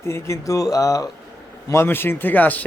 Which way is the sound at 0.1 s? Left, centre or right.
Left.